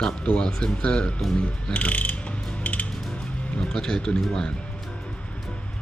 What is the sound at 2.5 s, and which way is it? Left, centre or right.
Music, left.